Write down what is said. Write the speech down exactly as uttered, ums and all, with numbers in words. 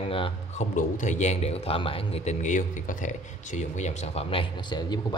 Không đủ thời gian để thỏa mãn người tình người yêu thì có thể sử dụng cái dòng sản phẩm này, nó sẽ giúp các bạn.